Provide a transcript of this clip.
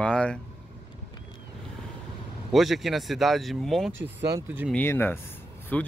Mar. Hoje aqui na cidade de Monte Santo de Minas, sul de